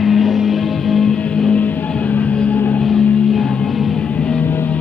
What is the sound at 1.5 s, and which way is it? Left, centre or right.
Music, left.